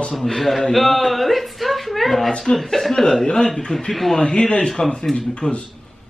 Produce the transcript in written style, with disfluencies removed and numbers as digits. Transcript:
Awesome as that, eh? You know? Oh, that's tough, man. Nah, it's good, you know, because people want to hear those kind of things because